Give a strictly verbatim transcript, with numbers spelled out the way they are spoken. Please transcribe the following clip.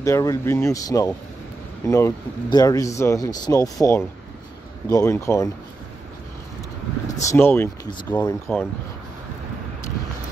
There will be new snow. You know, there is a snowfall going on. Snowing is going on.